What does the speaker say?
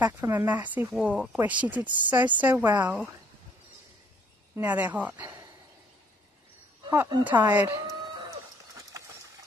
Back from a massive walk where she did so, so well. Now they're hot. Hot and tired.